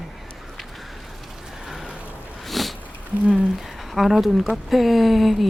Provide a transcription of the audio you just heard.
알아둔 카페.